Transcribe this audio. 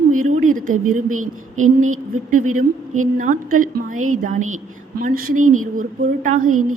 உயிரோடு இருக்க விரும்பேன். என்னை விட்டுவிடும், என் நாட்கள் மாயைதானே. மனுஷனை நீர் ஒரு பொருட்டாக எண்ணி.